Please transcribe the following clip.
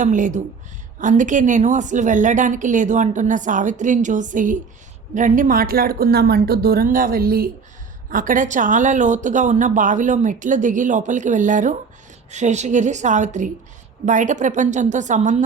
లేదు. అందుకే నేను అసలు వెళ్ళడానికి లేదు అంటున్న సావిత్రిని చూసి రండి మాట్లాడుకుందాం అంటూ దూరంగా వెళ్ళి అక్కడ చాలా లోతుగా ఉన్న బావిలో మెట్లు దిగి లోపలికి వెళ్ళారు శేషగిరి, సావిత్రి. బయట ప్రపంచంతో సంబంధం.